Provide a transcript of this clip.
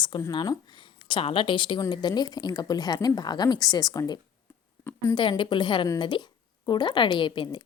వేసుకుంటున్నాను. చాలా టేస్టీగా ఉండిద్దండి. ఇంకా పులిహోరని బాగా మిక్స్ చేసుకోండి. అంతే అండి, పులిహోర అనేది కూడా రెడీ అయిపోయింది.